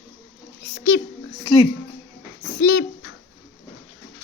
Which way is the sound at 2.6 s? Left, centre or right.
Left.